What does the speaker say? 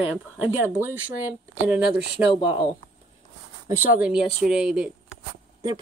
I've got a blue shrimp and another snowball. I saw them yesterday, but they're